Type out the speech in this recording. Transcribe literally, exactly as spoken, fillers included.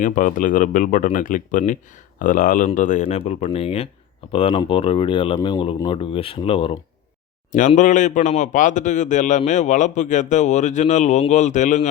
பக்கத்தில் இருக்கிற பெல் பட்டனை கிளிக் பண்ணி அதில் ஆளுன்றதை எனேபிள் பண்ணிங்க. அப்போ தான் நான் போடுற வீடியோ எல்லாமே உங்களுக்கு நோட்டிஃபிகேஷனில் வரும். நண்பர்களே, இப்போ நம்ம பார்த்துட்டு இருக்கிறது எல்லாமே வளர்ப்புக்கேற்ற ஒரிஜினல் ஒங்கோல் தெலுங்கு.